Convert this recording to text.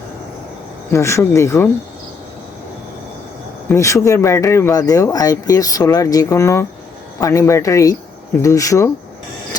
দর্শক দেখুন, মিশুকের ব্যাটারি বাদেও আইপিএস সোলার যে কোনো পানি ব্যাটারি 200।